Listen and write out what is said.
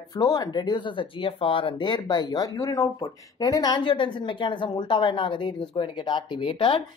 Flow and reduces the GFR and thereby your urine output. Renin angiotensin mechanism உல்டாவா என்ன ஆகுது? It is going to get activated.